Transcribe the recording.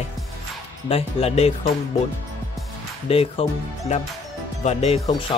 Đây là D04, D05 và D06.